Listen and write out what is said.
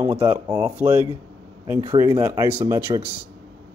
With that off leg and creating that isometrics.